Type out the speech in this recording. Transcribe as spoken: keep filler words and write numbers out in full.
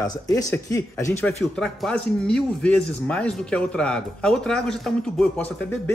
Esse aqui, a gente vai filtrar quase mil vezes mais do que a outra água. A outra água já está muito boa, eu posso até beber.